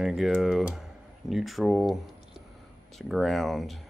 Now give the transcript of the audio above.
Gonna go neutral to ground.